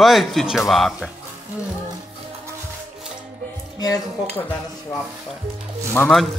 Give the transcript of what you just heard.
Daj ti ćevape. Ja ne znam koliko je danas ćevapa. Mama.